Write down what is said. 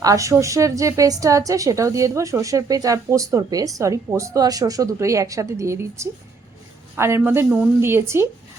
আর সর্ষের যে পেস্টটা আছে সেটাও দিয়ে দেবো। সর্ষের পেস্ট আর পোস্তর পেস্ট, সরি পোস্ত আর সর্ষে দুটোই একসাথে দিয়ে দিচ্ছি। আর এর মধ্যে নুন দিয়েছি।